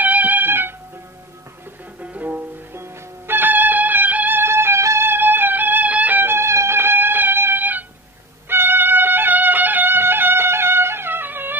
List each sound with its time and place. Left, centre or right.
0.0 s music: right
2.1 s music: right
2.7 s music: right
4.4 s music: right